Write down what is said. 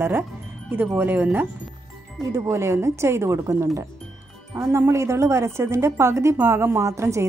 Colour ഇതുപോലെയൊന്ന് ചെയ്ത് കൊടുക്കുന്നുണ്ട്. നമ്മൾ ഇതൾ വരച്ചതിന്റെ പകുതി ഭാഗം മാത്രം ചെയ്ത്.